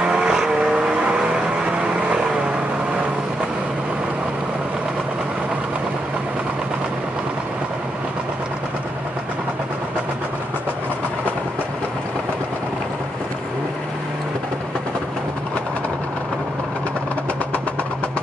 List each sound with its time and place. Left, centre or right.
0.0 s vehicle: centre